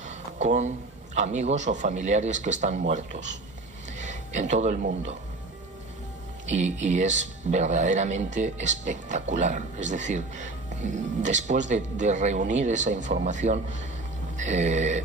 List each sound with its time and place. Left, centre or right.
0.0 s a man's voice: right
6.5 s a man's voice: right